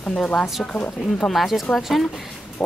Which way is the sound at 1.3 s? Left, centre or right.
Centre.